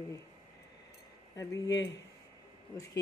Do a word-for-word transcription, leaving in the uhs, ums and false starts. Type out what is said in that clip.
अभी ये उसकी।